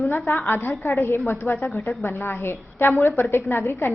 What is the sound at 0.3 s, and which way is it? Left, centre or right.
Speech, left.